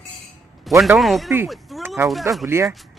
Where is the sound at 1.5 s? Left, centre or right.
Centre.